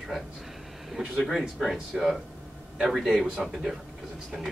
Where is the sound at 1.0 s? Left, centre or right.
Centre.